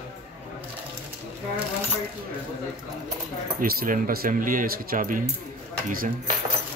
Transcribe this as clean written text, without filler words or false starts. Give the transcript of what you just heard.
ये cylinder assembly है, इसकी चाबी है, कीज़ हैं।